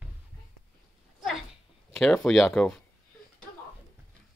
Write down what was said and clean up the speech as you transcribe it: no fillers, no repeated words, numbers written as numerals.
Careful, Yaakov.